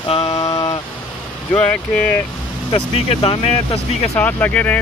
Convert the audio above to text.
जो है कि तस्बीह के दाने तस्बीह के साथ लगे रहें।